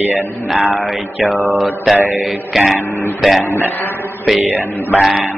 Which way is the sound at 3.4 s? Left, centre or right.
Left.